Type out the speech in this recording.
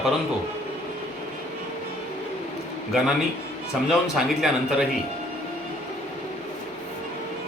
परंतु गणांनी समजावून सांगितल्यानंतरही.